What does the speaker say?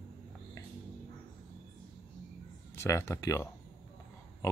Certo? Aqui, ó.